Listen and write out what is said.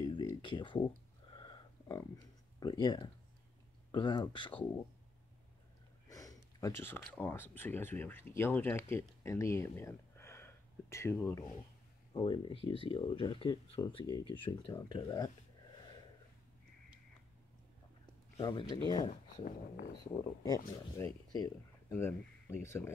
Very, very careful. But yeah. But that looks cool. That just looks awesome. So you guys, we have the Yellow Jacket and the Ant-Man. The two little... Oh, wait a minute, here's the Yellow Jacket. So once again, you can shrink down to that. And then yeah, so there's a little Ant-Man right there. And then, like I said, my